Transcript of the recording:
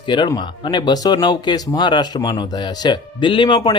કેરળમાં અને 209 કેસ મહારાષ્ટ્રમાં નોંધાયા છે. દિલ્હીમાં પણ.